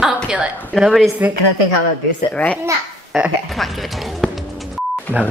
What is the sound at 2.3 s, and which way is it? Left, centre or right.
Speech, centre.